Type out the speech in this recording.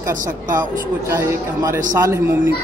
कर सकता उसको चाहिए कि हमारे सालेह मोमिनीन।